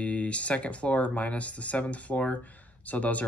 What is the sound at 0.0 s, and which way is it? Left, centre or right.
Speech, left.